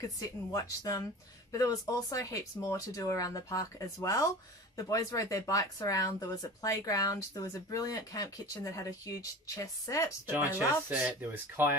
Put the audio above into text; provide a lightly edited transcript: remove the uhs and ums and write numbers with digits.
Could sit and watch them. But there was also heaps more to do around the park as well. The boys rode their bikes around. There was a playground. There was a brilliant camp kitchen that had a huge chess set that they Giant chess loved. set. There was